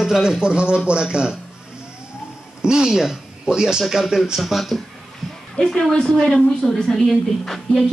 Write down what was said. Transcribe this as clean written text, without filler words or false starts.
Otra vez, por favor, por acá. Niña, ¿podías sacarte el zapato? Este hueso era muy sobresaliente y aquí.